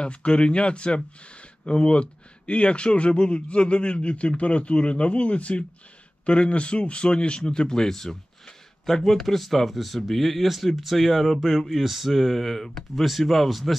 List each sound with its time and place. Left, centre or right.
0.0 s speech: left; by 13.7 s centre